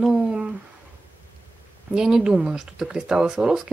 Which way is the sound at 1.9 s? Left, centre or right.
Centre.